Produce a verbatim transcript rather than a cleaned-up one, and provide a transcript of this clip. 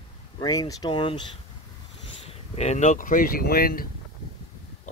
Rainstorms and no crazy wind.